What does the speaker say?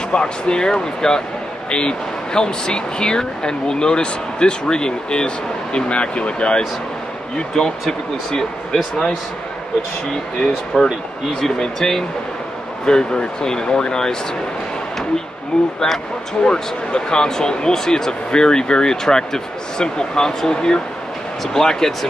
Box there, we've got a helm seat here, and we'll notice this rigging is immaculate, guys. You don't typically see it this nice, but she is pretty easy to maintain, very, very clean and organized. We move back towards the console, and we'll see it's a very, very attractive, simple console here. It's a black Edson.